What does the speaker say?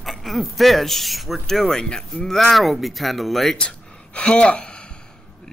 Fish were doing. That will be kinda late. Huh.